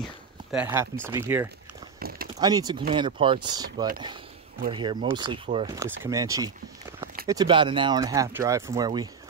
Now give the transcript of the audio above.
That happens to be here. I need some Commander parts, but we're here mostly for this Comanche. It's about an hour and a half drive from where we